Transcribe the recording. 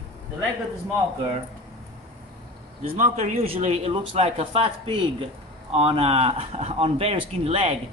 The leg of the smoker usually it looks like a fat pig on very skinny leg.